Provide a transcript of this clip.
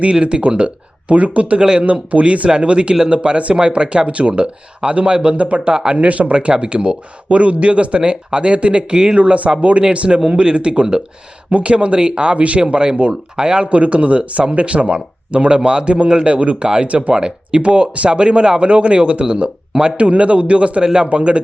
വേദിയിലിരുത്തിക്കൊണ്ട് പുഴുക്കുത്തുകളെ എന്നും പോലീസിൽ അനുവദിക്കില്ലെന്ന് പരസ്യമായി പ്രഖ്യാപിച്ചുകൊണ്ട് അതുമായി ബന്ധപ്പെട്ട അന്വേഷണം പ്രഖ്യാപിക്കുമ്പോൾ ഒരു ഉദ്യോഗസ്ഥനെ അദ്ദേഹത്തിന്റെ കീഴിലുള്ള സബോർഡിനേറ്റ്സിന്റെ മുമ്പിലിരുത്തിക്കൊണ്ട് മുഖ്യമന്ത്രി ആ വിഷയം പറയുമ്പോൾ അയാൾക്കൊരുക്കുന്നത് സംരക്ഷണമാണ്. നമ്മുടെ മാധ്യമങ്ങളുടെ ഒരു കാഴ്ചപ്പാടെ. ഇപ്പോൾ ശബരിമല അവലോകന യോഗത്തിൽ നിന്ന് മറ്റു ഉന്നത ഉദ്യോഗസ്ഥരെല്ലാം.